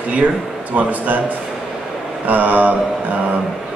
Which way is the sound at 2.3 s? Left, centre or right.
Right.